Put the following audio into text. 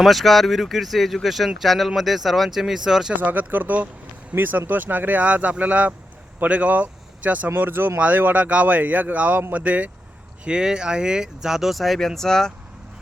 नमस्कार, Veeru kids education चॅनलमध्ये सर्वांचे मी सहर्ष स्वागत करतो. मी संतोष नागरे. आज आपल्याला पडेगावच्या समोर जो माळेवाडा गाव आहे, या गावामध्ये हे आहे जाधव साहेब यांचा.